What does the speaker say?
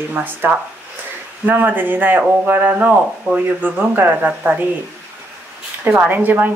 いました。今までにない大柄のこういう部分柄だったり、これはアレンジバイン。